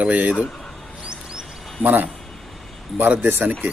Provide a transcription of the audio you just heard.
25 మన భారతదేశానికి.